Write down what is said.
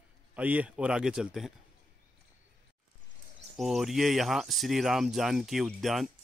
आइए और आगे चलते हैं। और ये यहाँ श्री राम जानकी उद्यान।